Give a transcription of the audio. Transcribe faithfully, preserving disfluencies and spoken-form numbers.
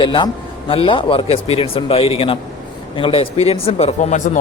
എല്ലാം നല്ല work experience ഉണ്ടായിരിക്കണം. നിങ്ങളുടെ എക്സ്പീരിയൻസും പെർഫോമൻസും.